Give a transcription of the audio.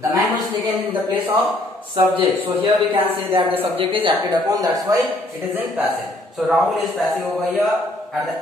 The mango is taken in the place of subject. So here we can say that the subject is acted upon, that's why it is in passive. So Rahul is passive over here. At the